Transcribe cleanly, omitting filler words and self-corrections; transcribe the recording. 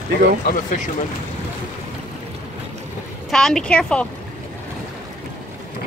You go. I'm a fisherman. Tom, be careful.